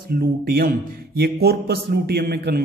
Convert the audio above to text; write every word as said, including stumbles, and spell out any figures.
Luteum, ये corpus luteum में convert.